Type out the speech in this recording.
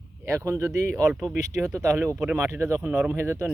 এখন যদি অল্প বৃষ্টি হতো তাহলে উপরের মাটিটা যখন নরম হয়ে যেত,